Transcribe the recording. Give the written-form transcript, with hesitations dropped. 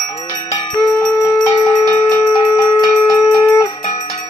(no speech)